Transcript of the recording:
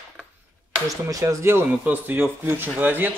Все, что мы сейчас сделаем, мы просто ее включим в розетку.